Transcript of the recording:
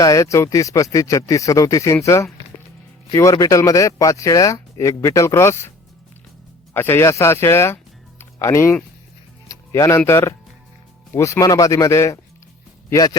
आहे 34, 35, 36, 37 inch. Pure बिटलमध्ये पाच शेळ्या, एक बिटल क्रॉस, अशा या सहा शेळ्या आणि यानंतर उस्मानाबादीमध्ये या.